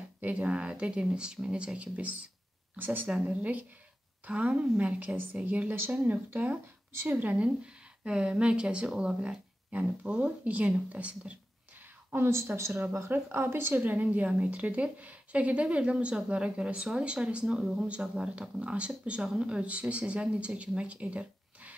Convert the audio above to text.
Dediyimiz kimi, necə ki biz səsləndiririk, tam mərkəzdə yerləşən nöqtə bu çevrənin mərkəzi ola bilər. Yəni bu Y nöqtəsidir. 10-cu tapşırığa baxırıq. AB çevrənin diametridir. Şəkildə verilən bucaqlara görə sual işarəsinə uyğun bucaqları tapın. Açıq bucağının ölçüsü sizə necə kömək edir?